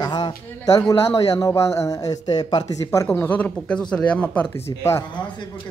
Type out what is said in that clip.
Ajá, tal fulano ya no va a participar con nosotros, porque eso se le llama participar. Ajá, sí, porque.